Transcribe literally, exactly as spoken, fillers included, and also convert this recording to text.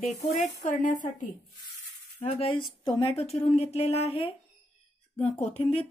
Decorate करण्यासाठी हा guys tomato चिरून घेतलेला आहे, कोथिंबीर.